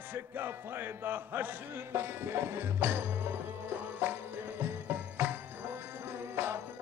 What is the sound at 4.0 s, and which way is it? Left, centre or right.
Music, right.